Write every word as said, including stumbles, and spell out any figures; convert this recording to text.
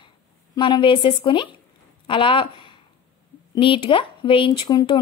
మనం వేసేసుకుని అలా నీట్గా వేయించుకుంటూ.